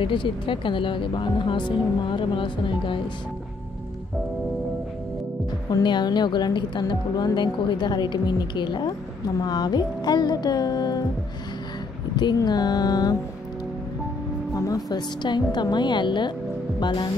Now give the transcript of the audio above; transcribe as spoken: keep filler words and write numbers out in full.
හරියට චිත්‍රයක් ඇඳලා වගේ. බලන්න අහස එහෙම මාරම ලස්සනයි ගයිස්. ඔන්න යාළුවනේ, ඔයගොල්ලන්ට හිතන්න පුළුවන් දැන් කොහෙද හරියටම ඉන්නේ කියලා. මම ආවේ ඇල්ලට. ඉතින් මම ෆස්ට් ටයිම් තමයි ඇල්ල බලන්න.